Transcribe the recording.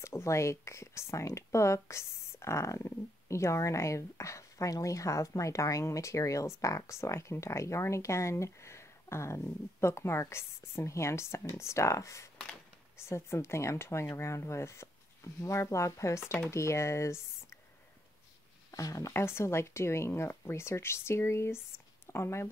Like signed books, yarn. I finally have my dyeing materials back so I can dye yarn again, bookmarks, some hand-sewn stuff. So that's something I'm toying around with. More blog post ideas. I also like doing research series on my